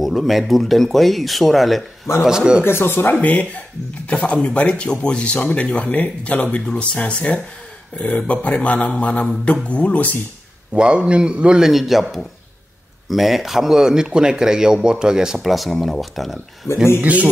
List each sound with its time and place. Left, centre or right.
0.0 s speech: centre
2.2 s a man's voice: centre
2.6 s speech: left
3.2 s speech: left
10.7 s a man's voice: centre
11.7 s a man's voice: centre
15.4 s speech: centre
16.6 s speech: left
17.0 s a man's voice: right